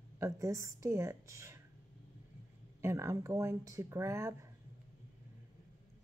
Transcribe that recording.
Of this stitch, and I'm going to grab